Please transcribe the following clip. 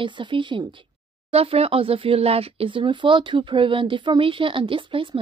Is sufficient. The frame of the fuselage is reinforced to prevent deformation and displacement.